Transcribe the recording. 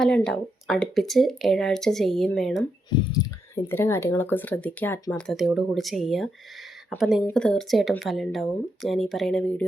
ഫലം ഉണ്ടാവും. അടുപ്പിച്ച് 7 ആഴ്ച ചെയ്യും വേണം. ഇത്തരം കാര്യങ്ങളൊക്കെ ശ്രദ്ധിക്കുക, ആത്മാർത്ഥതയോടു കൂടി ചെയ്യുക. അപ്പം നിങ്ങൾക്ക് തീർച്ചയായിട്ടും ഫലം ഉണ്ടാവും. ഞാൻ ഈ പറയുന്ന വീഡിയോ.